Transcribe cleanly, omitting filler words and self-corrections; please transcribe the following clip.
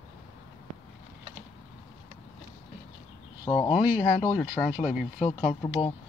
So only handle your tarantula if you feel comfortable.